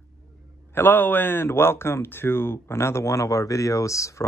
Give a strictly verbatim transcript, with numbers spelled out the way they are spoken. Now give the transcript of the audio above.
Hello and welcome to another one of our videos from